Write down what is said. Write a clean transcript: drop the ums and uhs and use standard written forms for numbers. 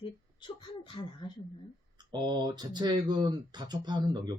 초판은 다 나가셨나요? 제 책은 다 초판은 넘겼고.